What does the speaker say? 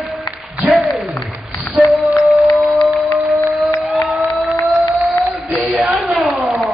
Jay Soriano.